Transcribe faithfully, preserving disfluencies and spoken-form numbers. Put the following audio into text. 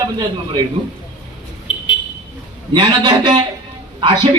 പഞ്ചായത്ത് മെമ്പറായിരുന്നു. ഞാൻ അദ്ദേഹത്തെ ആക്ഷേപിക്കും.